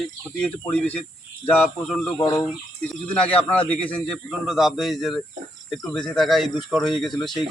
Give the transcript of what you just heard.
ক্ষতি হয়েছে পরিবেশের, যা প্রচণ্ড গরম। কিছুদিন আগে আপনারা দেখেছেন যে প্রচণ্ড দাবদাহে যে একটু বেঁচে থাকা এই দুষ্কর হয়ে গেছিলো। সেই।